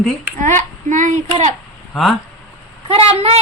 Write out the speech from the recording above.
ती? नाही खराब. हा. खराब नाही.